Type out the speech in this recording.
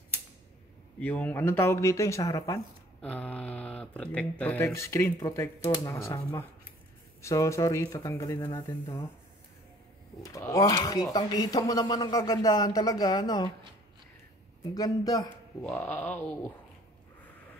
Yung, anong tawag dito yung sa harapan? Protector. Yung screen protector na kasama. So, sorry, tatanggalin na natin to. Wow, kitang-kita mo naman ang kagandahan talaga, ano? Ang ganda. Wow.